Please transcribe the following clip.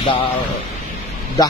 Dah.